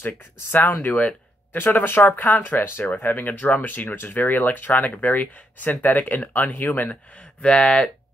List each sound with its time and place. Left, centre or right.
0.0 s speech: left
0.9 s a sound: left
1.6 s speech: left
7.4 s speech: left